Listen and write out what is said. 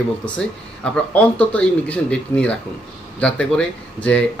বলতেছে আপনারা অন্তত ইমিগ্রেশন ডেট নিয়ে রাখুন, যাতে করে যে।